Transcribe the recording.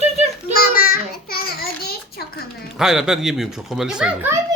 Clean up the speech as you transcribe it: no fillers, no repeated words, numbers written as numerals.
Baba sana ödül çok ama. Hayır, ben yemiyorum çokomeli, sen ye.